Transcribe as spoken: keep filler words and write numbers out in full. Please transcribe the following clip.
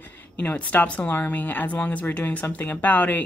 You know, it stops alarming as long as we're doing something about it.